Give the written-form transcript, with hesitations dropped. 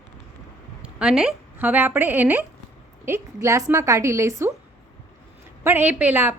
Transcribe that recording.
અને હવે આપણે એને એક ગ્લાસમાં કાઢી લઈશું. પણ એ પહેલાં.